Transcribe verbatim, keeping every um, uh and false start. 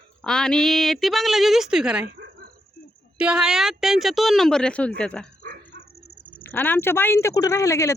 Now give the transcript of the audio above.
आणि ती बंगला जे दिसतोय का नाही, तो हाया त्यांच्या दोन नंबरला चुलत्याचा. आणि आमच्या बाईन ते कुठं राहायला गेल्या.